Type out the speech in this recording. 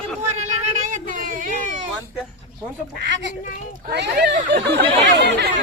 पोराला रडा येतंय. कोणत्या? कोणतं?